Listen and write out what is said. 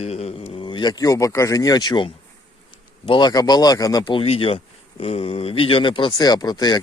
Як Йоба каже, ні о чому. Балака-балака на полвідео. Відео не про це, а про те, як.